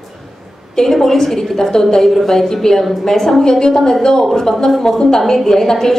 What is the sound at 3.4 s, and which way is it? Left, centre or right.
A woman's voice, left.